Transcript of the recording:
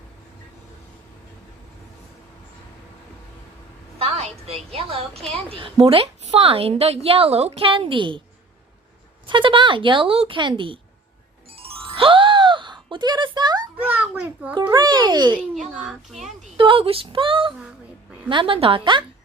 Find the yellow candy. 뭐래? Find the yellow candy. 찾아봐. Yellow candy. 어떻게 알았어? 또 하고 싶어. Great. Yellow candy. 또 하고 싶어? 또 하고 싶어요. 나 한 번 더 할까?